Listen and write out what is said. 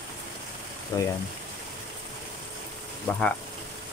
So, ayan. Baha.